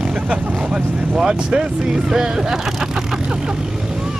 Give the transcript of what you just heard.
Watch this. Watch this, he said.